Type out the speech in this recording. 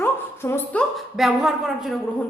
সমস্ত ব্যবহার করার জন্য গ্রহণ।